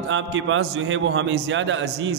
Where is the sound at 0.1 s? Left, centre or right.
Right.